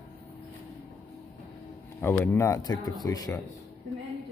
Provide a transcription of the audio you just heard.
I would not take the flu shot.